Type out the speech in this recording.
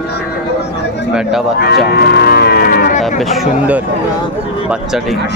বেটা বাচ্চা, বেশ সুন্দর বাচ্চাটি।